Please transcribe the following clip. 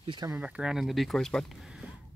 He's coming back around in the decoys, bud.